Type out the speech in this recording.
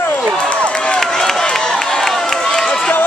Let's go.